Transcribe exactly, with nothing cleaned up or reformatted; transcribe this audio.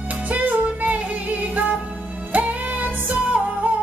To make up that song.